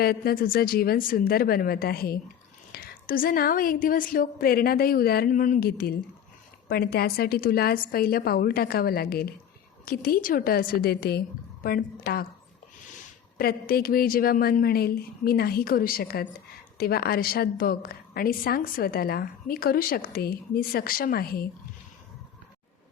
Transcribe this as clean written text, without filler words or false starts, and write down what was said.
प्रयत्न तुझं जीवन सुंदर बनवत आहे. तुझं नाव एक दिवस लोक प्रेरणादायी उदाहरण म्हणून घेतील, पण त्यासाठी तुला आज पहिलं पाऊल टाकावं लागेल. कितीही छोटं असू दे ते, पण टाक. प्रत्येक वेळी जेव्हा मन म्हणेल मी नाही करू शकत, तेव्हा आरशात बघ आणि सांग स्वतःला, मी करू शकते, मी सक्षम आहे.